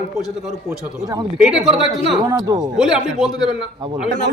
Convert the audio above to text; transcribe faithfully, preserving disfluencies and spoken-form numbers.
পৌঁছাতে কারো পৌঁছাতো না। এটা আমাদের এইটা করার দায়িত্ব না। ছিল না তো। বলে আপনি বলতে দেবেন না। হ্যাঁ, বলুন। আমি।